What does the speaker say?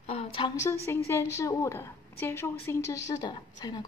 尝试新鲜事物的，接受新知识的，才能。